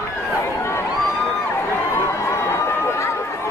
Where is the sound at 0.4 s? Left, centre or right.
Left.